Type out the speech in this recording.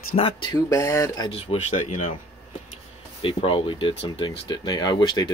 It's not too bad. I just wish that, you know, they probably did some things. I wish they did.